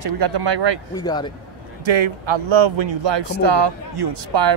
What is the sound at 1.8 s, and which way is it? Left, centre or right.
Speech, right.